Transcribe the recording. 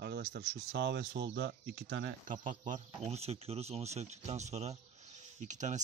Arkadaşlar şu sağ ve solda iki tane kapak var. Onu söküyoruz. Onu söktükten sonra iki tane.